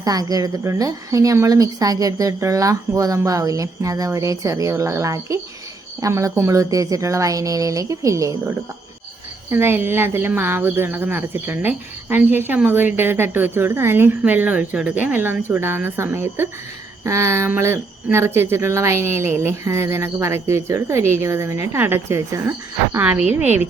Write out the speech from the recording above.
ആക്കി എടുത്തിട്ടുണ്ട്. ഇനി നമ്മൾ മിക്സാക്കി എടുത്തിട്ടുള്ള ഗോതമ്പ് ആവില്ലേ, അത് ഒരേ ചെറിയ ഉരുളകളാക്കി നമ്മൾ കുമിളുത്തി വെച്ചിട്ടുള്ള വൈനയിലേക്ക് ഫില്ല് ചെയ്ത് കൊടുക്കാം. എന്താ എല്ലാത്തിലും മാവ് ഇത് കണക്ക് നിറച്ചിട്ടുണ്ട്. അതിനുശേഷം നമുക്കൊരു ഇഡ്ഡലി തട്ട് വെച്ച് കൊടുത്ത് അതിൽ വെള്ളം ഒഴിച്ചു കൊടുക്കുക. വെള്ളം ഒന്ന് ചൂടാവുന്ന സമയത്ത് നമ്മൾ നിറച്ച് വെച്ചിട്ടുള്ള വൈനയിലയില്ലേ, അത് ഇതിനൊക്കെ പറക്കി വെച്ച് കൊടുത്ത് ഒരു 20 മിനിറ്റ് അടച്ച് വെച്ചൊന്ന് ആവിയിൽ വേവിച്ച്.